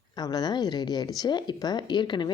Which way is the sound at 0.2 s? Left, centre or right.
Left.